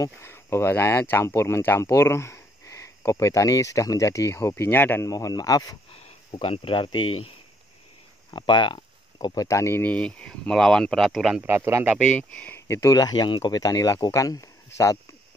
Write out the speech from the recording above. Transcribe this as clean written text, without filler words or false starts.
Bahwasanya campur mencampur Koboi Tani sudah menjadi hobinya. Dan mohon maaf, bukan berarti apa Koboi Tani ini melawan peraturan-peraturan, tapi itulah yang Koboi Tani lakukan saat.